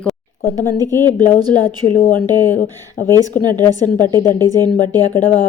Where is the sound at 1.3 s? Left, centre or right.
Centre.